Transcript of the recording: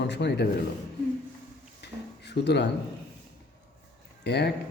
সমান এটা বেরোলো। সুতরাং এক।